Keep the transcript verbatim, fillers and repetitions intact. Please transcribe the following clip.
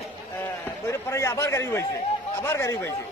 ভৈরব পাড়ায় আবার গাড়ি পাইছে, আবার গাড়ি পাইছে।